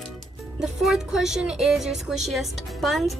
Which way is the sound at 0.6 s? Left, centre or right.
Centre.